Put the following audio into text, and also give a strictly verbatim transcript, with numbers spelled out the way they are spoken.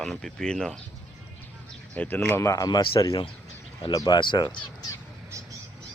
Ng pipino. Ito naman mga kamaster yung kalabasa.